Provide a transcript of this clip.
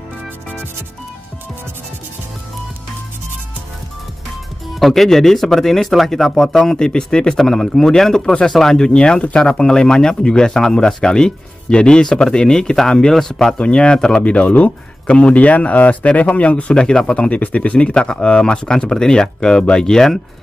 Oke, jadi seperti ini setelah kita potong tipis-tipis teman-teman. Kemudian untuk proses selanjutnya, untuk cara pengelemannya juga sangat mudah sekali. Jadi seperti ini, kita ambil sepatunya terlebih dahulu. Kemudian styrofoam yang sudah kita potong tipis-tipis ini kita masukkan seperti ini ya ke bagian